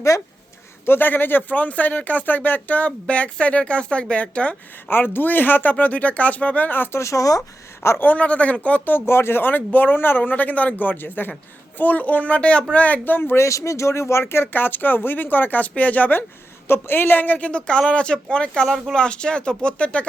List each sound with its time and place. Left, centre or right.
0.9 s speech: left
4.9 s speech: left
5.7 s speech: left
6.9 s speech: left
7.9 s speech: left
9.0 s speech: left
9.4 s speech: left
13.3 s speech: left
14.4 s speech: left
16.6 s speech: left
17.5 s speech: left